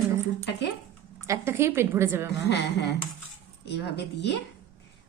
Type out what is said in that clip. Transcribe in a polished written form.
পুরটাকে একটা খেয়েই পেট ভরে যাবে মা। হ্যাঁ হ্যাঁ, এইভাবে দিয়ে।